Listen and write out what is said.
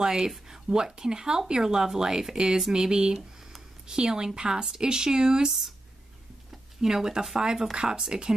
Life, what can help your love life is maybe healing past issues. You know, with the Five of Cups, it can